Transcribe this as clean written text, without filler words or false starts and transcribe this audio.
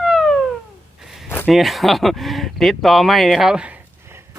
นี่ครับ ติดต่อไม่นะครับ